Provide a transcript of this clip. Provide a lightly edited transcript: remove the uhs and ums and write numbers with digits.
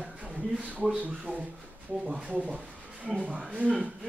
И вскользь ушел. Опа, опа, опа.